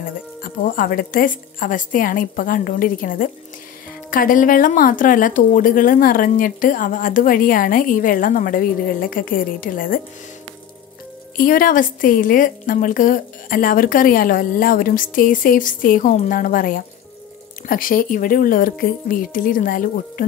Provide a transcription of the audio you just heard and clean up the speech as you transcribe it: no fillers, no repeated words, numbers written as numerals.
അപ്പോൾ അവിടുത്തെ അവസ്ഥയാണ് ഇപ്പോൾ കണ്ടുകൊണ്ടിരിക്കുന്നത്. കടൽ വെള്ളം മാത്രമല്ല, തോടുകൾ നിറഞ്ഞിട്ട് അതുവഴിയാണ് ഈ വെള്ളം നമ്മുടെ വീടുകളിലൊക്കെ കയറിയിട്ടുള്ളത്. ഈ ഒരു അവസ്ഥയിൽ നമ്മൾക്ക് എല്ലാവർക്കും അറിയാലോ, എല്ലാവരും stay safe stay home എന്നാണ് പറയുക. പക്ഷേ ഇവിടെയുള്ളവർക്ക് വീട്ടിലിരുന്നാൽ ഒട്ടും